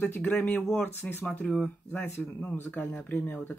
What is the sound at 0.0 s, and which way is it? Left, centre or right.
Speech, left.